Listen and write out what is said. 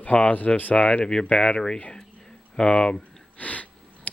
Positive side of your battery.